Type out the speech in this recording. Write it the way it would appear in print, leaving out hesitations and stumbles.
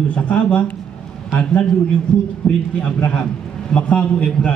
Sa Kaaba at nandun yung footprint ni Abraham, Maqam Ibrahim.